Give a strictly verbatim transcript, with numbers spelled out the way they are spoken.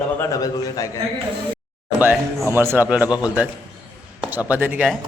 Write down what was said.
बघा, डब्यात बघूया काय काय डबा आहे. अमर सर आपला डबा खोलतायत. चपात्यानी काय?